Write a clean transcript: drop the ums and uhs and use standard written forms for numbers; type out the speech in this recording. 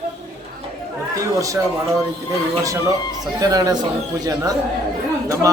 ಪ್ರತಿ ವರ್ಷ ಮಾಡೋ ರೀತಿಯೇ ಈ ವರ್ಷವೂ ಸತ್ಯನಾರಾಯಣ ಸ್ವಾಮಿ ಪೂಜೆಯನ್ನು ನಮ್ಮ.